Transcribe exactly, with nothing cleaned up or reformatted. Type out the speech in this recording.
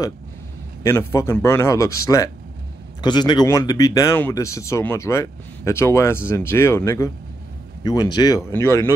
In a fucking burning house. Look, slap. Cause this nigga wanted to be down with this shit so much, right? That your ass is in jail, nigga. You in jail. And you already know.